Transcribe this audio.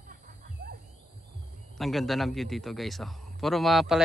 Ang ganda ng view dito guys oh. Puro mga pala.